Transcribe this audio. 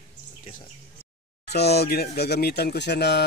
So gagamitan ko siya na.